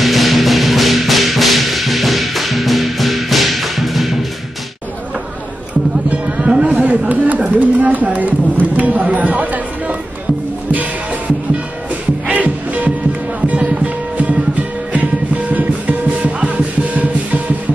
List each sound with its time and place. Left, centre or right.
0.0 s music: centre
6.1 s music: right
6.7 s a sound: right
8.6 s speech: right
12.3 s music: right